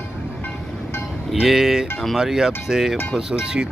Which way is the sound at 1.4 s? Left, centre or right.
Centre.